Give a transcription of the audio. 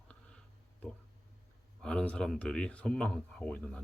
또 많은 사람들이 선망하고 있는.